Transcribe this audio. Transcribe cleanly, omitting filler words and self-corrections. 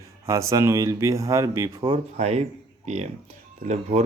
Hasan will be here before 5 PM. তাহলে ভোর।